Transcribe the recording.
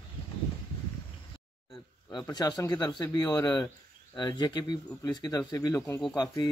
प्रशासन की तरफ से भी और जेकेपी पुलिस की तरफ से भी लोगों को काफ़ी।